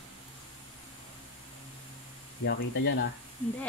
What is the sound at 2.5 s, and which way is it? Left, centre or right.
Speech, left.